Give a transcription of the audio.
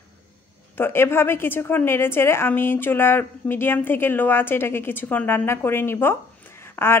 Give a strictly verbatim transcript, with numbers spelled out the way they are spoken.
তো এভাবে কিছুক্ষণ নেড়ে চেড়ে আমি চুলার মিডিয়াম থেকে লো আছে এটাকে কিছুক্ষণ রান্না করে নিব। আর